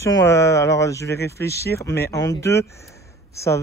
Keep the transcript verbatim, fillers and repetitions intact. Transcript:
Euh, alors je vais réfléchir, mais en deux, ça.